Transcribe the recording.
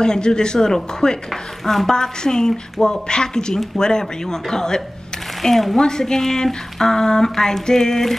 Ahead and do this little quick unboxing, well, packaging, whatever you want to call it. And once again, I did